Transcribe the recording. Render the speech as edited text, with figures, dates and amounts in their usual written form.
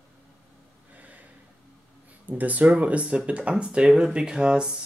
The servo is a bit unstable because